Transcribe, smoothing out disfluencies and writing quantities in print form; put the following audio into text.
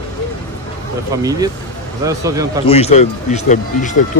Familjet dhe sot janë takuar. Ishte këtu.